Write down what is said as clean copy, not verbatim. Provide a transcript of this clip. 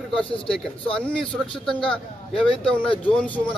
Precautions taken. So అన్ని సురక్షితంగా ఏవైతే ఉన్నాయో జోన్స్ మన.